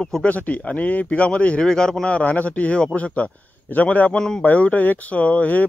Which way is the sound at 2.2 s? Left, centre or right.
Left.